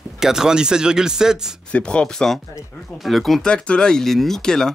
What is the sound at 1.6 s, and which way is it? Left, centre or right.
Speech, centre.